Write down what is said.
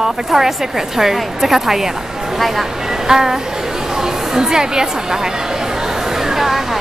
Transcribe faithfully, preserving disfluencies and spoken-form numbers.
Victoria's Secret 去即刻睇嘢啦。係啦。誒，唔知係邊一層，但係應該係。